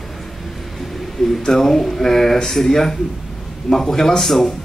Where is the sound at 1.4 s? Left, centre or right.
Centre.